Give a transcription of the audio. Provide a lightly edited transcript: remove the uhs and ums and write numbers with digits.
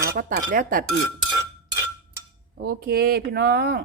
ก็ตัดแล้วตัดอีก โอเคพี่น้อง